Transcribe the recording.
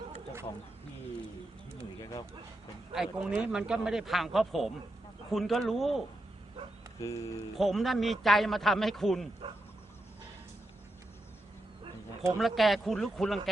เจ้าของที่พี่หนุ่ยแกก็เป็น ไอ้ตรงนี้มันก็ไม่ได้พังเพราะผม คุณก็รู้ คือ ผมน่ะมีใจมาทำให้คุณ ผมละแกคุณหรือคุณรังแก